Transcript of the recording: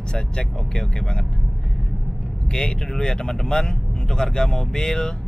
Saya cek oke-oke banget. Oke, itu dulu ya teman-teman. Untuk harga mobil.